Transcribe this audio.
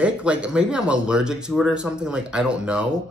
Like, maybe I'm allergic to it or something. Like, I don't know.